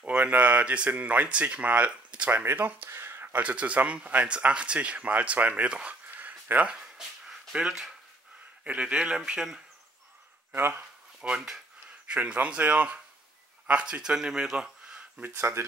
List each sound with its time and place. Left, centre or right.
0.0 s speech: right
6.1 s a sound: right; by 7.9 s centre
8.6 s speech: centre
10.5 s speech: right
11.2 s speech: centre
12.1 s speech: centre
15.3 s speech: right